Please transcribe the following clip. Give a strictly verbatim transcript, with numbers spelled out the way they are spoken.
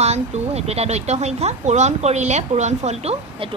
One two, এইটো এটা দ্বৈত সংখ্যা। পূৰণ কৰিলে পূৰণ ফলটো এইটো।